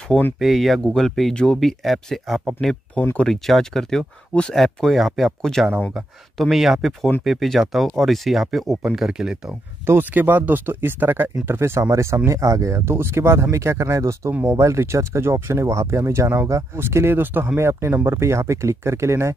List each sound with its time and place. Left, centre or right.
0.4 s speech: centre
3.0 s speech: left
3.3 s speech: centre
9.8 s speech: right
14.3 s speech: right
14.6 s speech: right